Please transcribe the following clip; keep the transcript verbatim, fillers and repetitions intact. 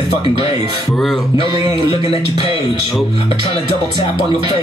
Fucking grave. For real. No, they ain't looking at your page. Nope. Or trying to double tap on your face.